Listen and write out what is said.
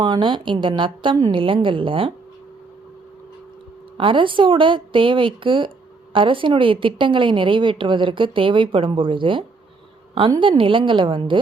இந்த நத்தம் நிலங்களில் அரசோட தேவைக்கு, அரசினுடைய திட்டங்களை நிறைவேற்றுவதற்கு தேவைப்படும் பொழுது அந்த நிலங்களை வந்து